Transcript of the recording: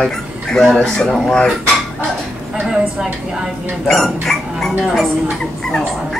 Like lettuce. I don't like. I've always liked the idea of No. I know.